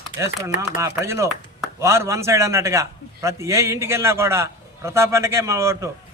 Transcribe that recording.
వేసుకుంటున్నాం. మా ప్రజలు వారు వన్ సైడ్ అన్నట్టుగా ప్రతి ఏ ఇంటికి వెళ్ళినా కూడా ప్రతాపానికే మా ఓటు.